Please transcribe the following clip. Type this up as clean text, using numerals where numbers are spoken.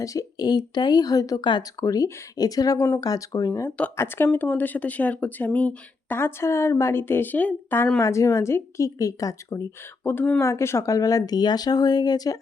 আসি, এইটাই হয়তো কাজ করি, এছাড়া কোনো কাজ করি না। তো আজকে আমি তোমাদের সাথে শেয়ার করছি আমি তাছাড়া আর বাড়িতে এসে তার মাঝে মাঝে কী কী কাজ করি। প্রথমে মাকে সকালবেলা দিয়ে আসা হয়ে গেছে।